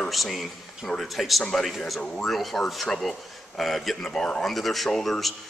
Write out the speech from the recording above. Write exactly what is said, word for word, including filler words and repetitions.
Ever seen in order to take somebody who has a real hard trouble uh, getting the bar onto their shoulders.